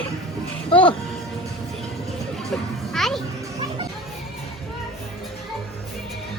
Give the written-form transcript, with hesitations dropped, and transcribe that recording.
어. 아니.